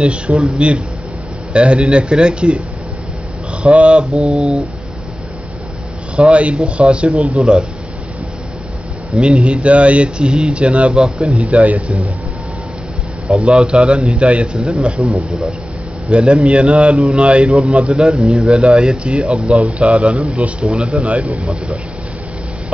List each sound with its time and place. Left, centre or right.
0.0 s speech: right
3.6 s speech: right
6.1 s speech: right
9.3 s speech: right
13.3 s speech: right